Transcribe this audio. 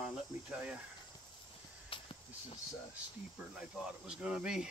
Let me tell you, this is steeper than I thought it was going to be.